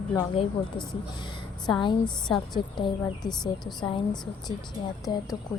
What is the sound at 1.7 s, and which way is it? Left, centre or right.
A woman's voice, centre.